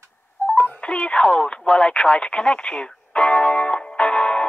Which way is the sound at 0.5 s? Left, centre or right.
Left.